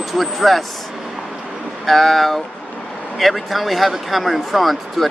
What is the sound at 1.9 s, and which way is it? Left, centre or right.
Speech, centre.